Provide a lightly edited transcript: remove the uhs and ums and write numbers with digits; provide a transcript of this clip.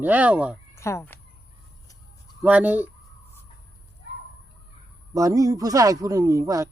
แล้วว่ะ ค่ะ ว่านี้ บัดนี้มีผู้ชายผู้หนึ่งอีกว่า